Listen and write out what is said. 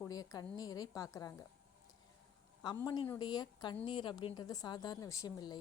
கண்ணீரை பார்க்குறாங்க. அம்மனினுடைய கண்ணீர் அப்படின்றது சாதாரண விஷயம் இல்லை.